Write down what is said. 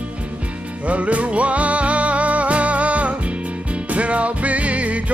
A little while, then I'll be.